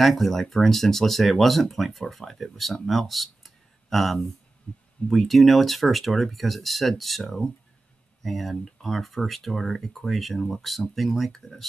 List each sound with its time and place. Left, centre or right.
0.0 s speech: centre
5.0 s speech: left
5.3 s speech: centre
7.2 s speech: centre